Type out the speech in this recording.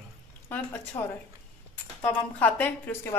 मतलब अच्छा हो रहा है। तो अब हम खाते हैं, फिर उसके बाद।